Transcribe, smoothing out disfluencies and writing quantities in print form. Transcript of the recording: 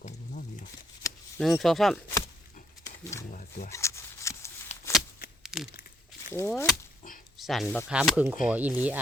หนึ่ง สอง สาม ว่าตัว โอ้ย สั่นบักขามครึ่งขออีหลี